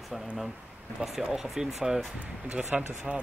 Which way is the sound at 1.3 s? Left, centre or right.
Centre.